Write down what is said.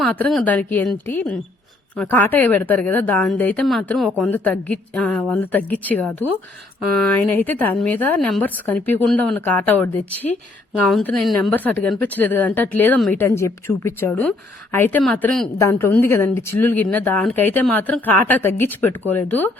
మాత్రం దానికి ఏంటి కాటా పెడతారు కదా, దానిది అయితే మాత్రం ఒక 100 తగ్గించి కాదు, ఆయన అయితే దాని మీద నెంబర్స్ కనిపించకుండా ఉన్న కాటా ఒకటి తెచ్చి, వంతు నేను నెంబర్స్ అటు కనిపించలేదు కదా అంటే అటు లేదమ్మా ఇటు అని చెప్పి చూపించాడు. అయితే మాత్రం దాంట్లో ఉంది కదండి చిల్లులు గిన్నె, దానికైతే మాత్రం కాటా తగ్గించి పెట్టుకోలేదు.